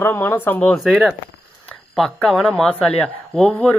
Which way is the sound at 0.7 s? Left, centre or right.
Centre.